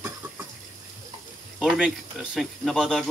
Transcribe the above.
Որ մենք, ասենք, նպատակով։